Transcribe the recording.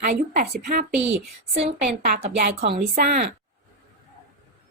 อายุ 85 ปี ซึ่งเป็นตากับยายของลิซ่า